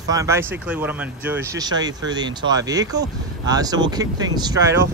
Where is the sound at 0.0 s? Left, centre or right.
Centre.